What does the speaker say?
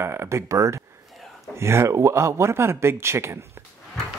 A big bird? Yeah. Yeah. What about a big chicken?